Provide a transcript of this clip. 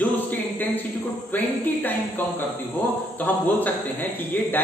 जो उसके इंटेंसिटी को 20 टाइम कम करती हो, तो हम बोल सकते हैं कि ये।